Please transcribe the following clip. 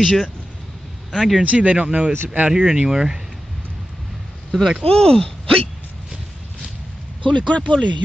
Shit. I guarantee they don't know it's out here anywhere. They'll be like, oh, hey! Holy crap, holy.